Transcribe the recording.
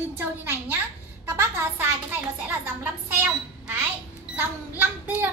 Châu như này nhá. Các bác xài cái này nó sẽ là dòng 5 cell. Đấy, dòng 5 tia.